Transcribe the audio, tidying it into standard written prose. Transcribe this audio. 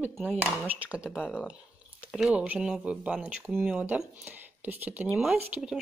Но я немножечко добавила. Открыла уже новую баночку меда. То есть это не майский, потому